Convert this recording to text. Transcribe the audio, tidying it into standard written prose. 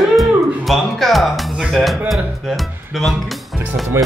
Vanka! Tak jde? Super. Jde? Do vanky? Tak snad to mají.